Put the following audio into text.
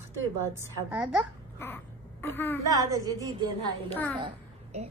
أختي يبغى تسحب. هذا؟ لا، هذا جديد يا نائلة.